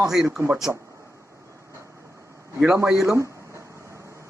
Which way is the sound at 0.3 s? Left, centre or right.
Right.